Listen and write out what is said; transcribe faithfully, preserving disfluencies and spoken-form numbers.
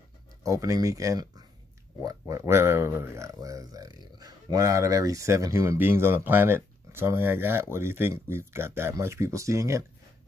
Opening weekend, what, what, what, what, what, what, we got? What is that even? One out of every seven human beings on the planet, something like that. What do you think? We've got that much people seeing it?